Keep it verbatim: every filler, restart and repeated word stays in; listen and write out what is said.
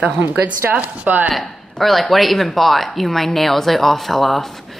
The Home Goods stuff, but, or like what I even bought. You know, my nails, they all fell off.